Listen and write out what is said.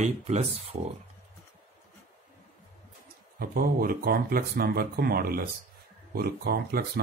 Plus 4. அப்போ ஒரு complex நம்பருக்கு மாடுலஸ், ஒரு காம்ப்ளெக்ஸ்.